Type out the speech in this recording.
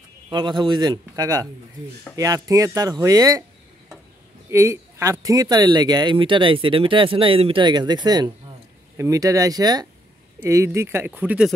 আমার কথা বুঝছেন কাকা? এই আর্থিংয়ের তার হয়ে এই আর্থিংয়ের তারের লেগে এই মিটারে আইছে, এটা মিটার আছে না, এই মিটারে গেছে দেখছেন, এই মিটারে আইসে এই দিক খুঁটিতে।